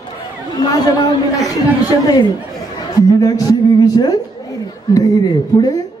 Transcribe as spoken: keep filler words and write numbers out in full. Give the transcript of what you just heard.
माझं नाव मीनाक्षी बिभीषण ढेरे. मीनाक्षी बिभीषण ढैरे. पुढे?